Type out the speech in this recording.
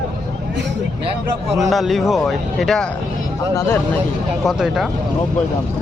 Honda Livo, এটা আপনাদের নাকি? কত এটা? 90 দাম।